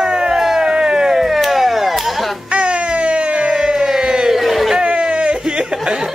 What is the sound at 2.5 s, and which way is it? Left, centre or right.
Baby cry, right.